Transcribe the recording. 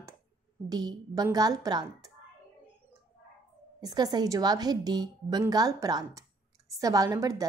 D Bengal प्रांत। इसका सही जवाब है डी बंगाल प्रांत। सवाल नंबर 10।